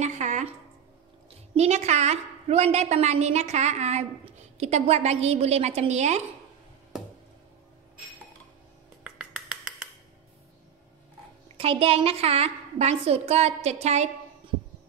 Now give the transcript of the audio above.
นะคะ นี่นะคะร่วนได้ประมาณนี้นะคะ Kita buat bagi boleh macam ni eh. ไข่แดงนะคะ บางสูตรก็จะใช้